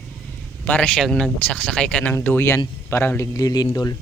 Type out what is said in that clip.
Para siyang nagsaksakay ka ng duyan, parang liglilindol.